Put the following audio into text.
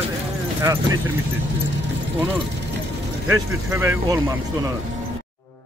Həyatını itirmişdi. Onu heç bir kömək olmamışdı ona.